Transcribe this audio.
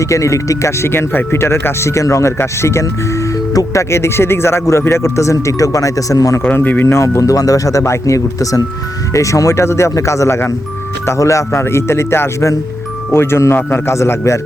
শিখেন, ইলেকট্রিক কাজ শিখেন, 5 ফিটারের কাজ শিখেন, রঙের কাজ শিখেন, টুকটাক এদিক সেদিক যারা ঘোরাফেরা করতেছেন, টিকটক বানাইতেছেন, মনে করেন বিভিন্ন বন্ধু বান্ধবের সাথে বাইক নিয়ে ঘুরতেছেন, এই সময়টা যদি আপনি কাজে লাগান তাহলে আপনার ইতালিতে আসবেন, ওই জন্য আপনার কাজে লাগবে আর।